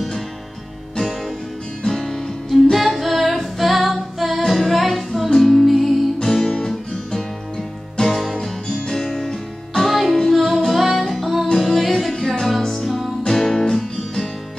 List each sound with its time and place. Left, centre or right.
1.9 s music: centre
6.2 s guitar: centre
8.0 s music: centre
8.4 s music: centre
9.0 s music: centre